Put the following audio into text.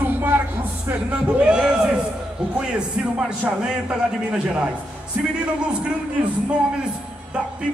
Marcos Fernando Menezes, o conhecido Marcha Lenta lá de Minas Gerais. Esse menino é um dos grandes nomes da